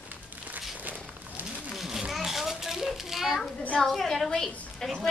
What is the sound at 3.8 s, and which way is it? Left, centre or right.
A woman's voice, centre.